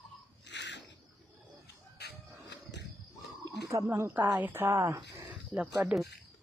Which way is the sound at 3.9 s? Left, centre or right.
Right.